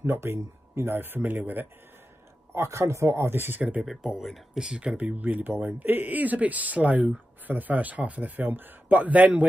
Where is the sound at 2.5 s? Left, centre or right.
Right.